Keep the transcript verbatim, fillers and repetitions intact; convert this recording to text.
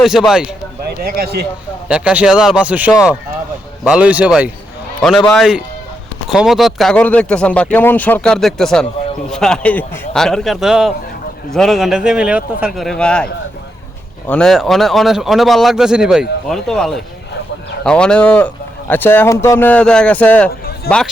হয়েছে ভাই? একাশি। একাশি হাজার বাছুরশো ভালো হয়েছে ভাই। অনে ভাই ক্ষমতাত কাগজ দেখতেছেন বা কেমন সরকার দেখতেছেন? ভাই সরকার তো জনগণের যে মিলে অত্যাচার করে ভাই। অনে অনে অনে অনে ভালো লাগতেছে নি ভাই? অনেক তো ভালোই। অনে আচ্ছা, এখন তো আপনি দেখা গেছে বাঘ।